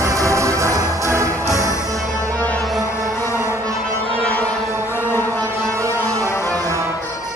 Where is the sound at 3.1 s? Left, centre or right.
Left.